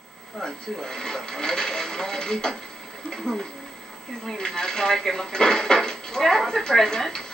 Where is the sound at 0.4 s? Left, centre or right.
Centre.